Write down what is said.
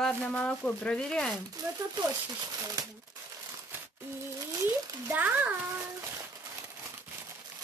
Шоколадное молоко проверяем. Ну это точно что ли. И да.